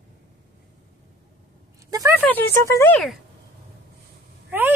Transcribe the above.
The firefighter is over there. Right?